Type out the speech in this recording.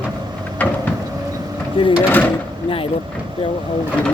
ที่นี่ก็สิย้ายรถไปเอาดิน